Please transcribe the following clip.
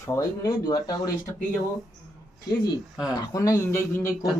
সবাই মিলে 2000 টাকা করে এক্সট্রা পেয়ে যাবো, ঠিক আছে? হ্যাঁ। এখন না এনজয় ফিনজয় করবো।